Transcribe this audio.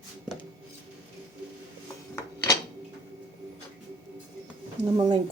На маленьку.